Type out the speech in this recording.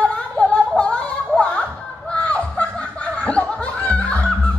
นะเดี๋ยวเลยหัวเราะหัว กูบอกว่าให้